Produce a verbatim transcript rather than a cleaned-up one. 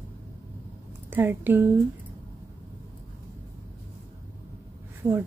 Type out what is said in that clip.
thirteen, fourteen.